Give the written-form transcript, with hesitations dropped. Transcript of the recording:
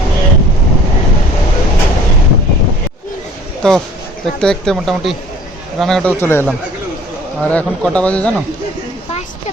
তো দেখতে দেখতে মোটামুটি রানাঘাটেও চলে এলাম। আর এখন কটা বাজে জানো? 5টা।